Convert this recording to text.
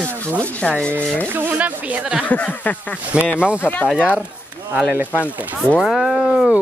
Escucha, ¿eh? Como una piedra. Miren, vamos a tallar al elefante. ¡Wow!